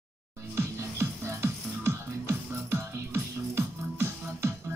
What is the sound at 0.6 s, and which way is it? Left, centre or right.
Music, right.